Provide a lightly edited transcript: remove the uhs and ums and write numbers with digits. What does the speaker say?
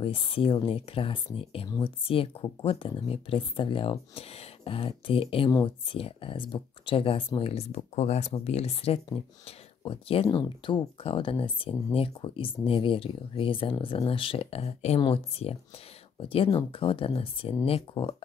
Silne, krasne emocije, kogod da nam je predstavljao te emocije, zbog čega smo ili zbog koga smo bili sretni, odjednom tu kao da nas je neko iznevjerio vezano za naše emocije. Odjednom kao da nas je neko